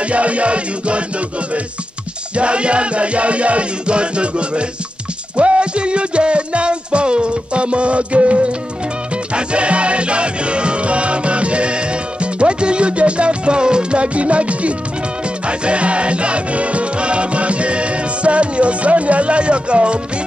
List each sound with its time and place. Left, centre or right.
0.0 s music: right
2.3 s music: right